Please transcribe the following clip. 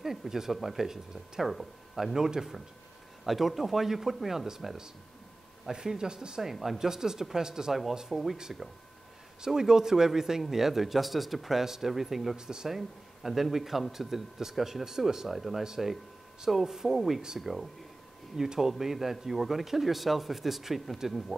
Okay, which is what my patients would say. Terrible. I'm no different. I don't know why you put me on this medicine. I feel just the same. I'm just as depressed as I was 4 weeks ago. So we go through everything. Yeah, they're just as depressed. Everything looks the same. And then we come to the discussion of suicide. And I say, so 4 weeks ago, you told me that you were going to kill yourself if this treatment didn't work.